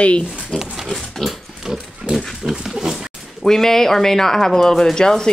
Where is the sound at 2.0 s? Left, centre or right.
Centre.